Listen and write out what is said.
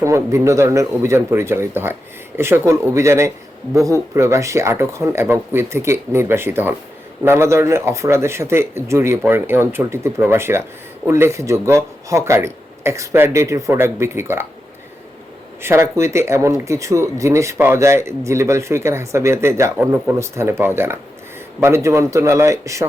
সময় ভিন্ন ধরনের অভিযান পরিচালিত হয়। এ সকল অভিযানে বহু প্রবাসী আটক হন এবং কুয়েত থেকে নির্বাসিত হন। নানা ধরনের অপরাধের সাথে জড়িয়ে পড়েন এই অঞ্চলটিতে প্রবাসীরা। উল্লেখযোগ্য হকারি, এক্সপায়ার ডেটের প্রোডাক্ট বিক্রি করা। সারা কুয়েতে এমন কিছু জিনিস পাওয়া যায় জিলিব আল শুইখের হাসাবিয়াতে যা অন্য কোনো স্থানে পাওয়া যায় না। বাণিজ্য মন্ত্রণালয় সহ।